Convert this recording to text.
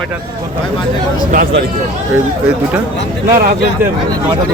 রাজবাড়িতে। এই দুটা? না, রাজবাড়িতে।